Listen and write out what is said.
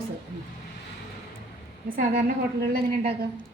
സാധാരണ ഹോട്ടലുകളിൽ എങ്ങനെ ഉണ്ടാക്കുക?